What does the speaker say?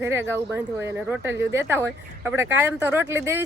ઘરે ગાઉ બાંધ્યું હોય અને રોટલીઓ દેતા હોય. આપણે કાયમ તો રોટલી દેવી.